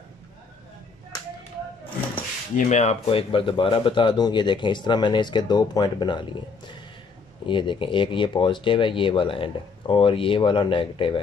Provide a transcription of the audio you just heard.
ये मैं आपको एक बार दोबारा बता दूं। ये देखें, इस तरह मैंने इसके दो पॉइंट बना लिए हैं। ये देखें, एक ये पॉजिटिव है, ये वाला एंड, और ये वाला नेगेटिव है।